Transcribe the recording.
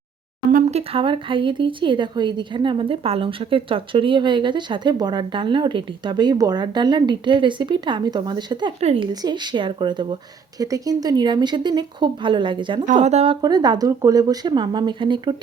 মামামকে খাবার খাইয়ে দিয়েছি। এই দেখো, এইদিখানে আমাদের পালং শাকের চচ্চড়িও হয়ে গেছে, সাথে বড়ার ডালনাও রেডি। তবে এই বড়ার ডালনার ডিটেল রেসিপিটা আমি তোমাদের সাথে একটা রিলসে শেয়ার করে দেবো। খেতে কিন্তু নিরামিষের দিনে খুব ভালো লাগে জানো। খাওয়া দাওয়া করে দাদুর কোলে বসে মামাম এখানে একটু।